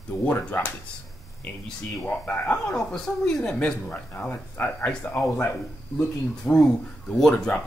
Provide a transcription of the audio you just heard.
The water droplets. And you see it walk by. I don't know, for some reason that mesmerized me. I used to always like looking through the water droplets.